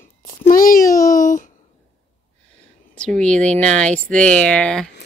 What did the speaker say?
Smile. It's really nice there.